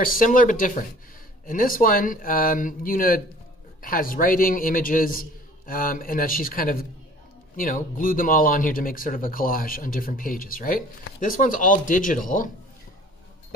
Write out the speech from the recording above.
Similar but different. In this one, Yuna has writing, images, and that she's kind of, you know, glued them all on here to make sort of a collage on different pages, right? This one's all digital.